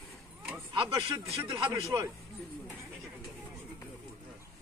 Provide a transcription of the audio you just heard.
حبه شد شد الحبل شوي.